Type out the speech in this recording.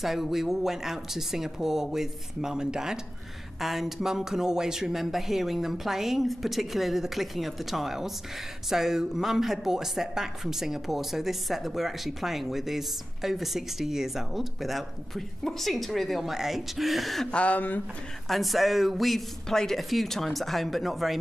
So we all went out to Singapore with Mum and Dad, and Mum can always remember hearing them playing, particularly the clicking of the tiles. So Mum had bought a set back from Singapore, so this set that we're actually playing with is over 60 years old, without wishing to reveal my age. And so we've played it a few times at home, but not very